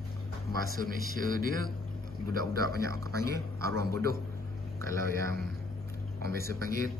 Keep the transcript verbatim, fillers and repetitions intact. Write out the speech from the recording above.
Bahasa Malaysia dia, budak-budak banyak akan panggil haruan bodoh. Kalau yang orang biasa panggil.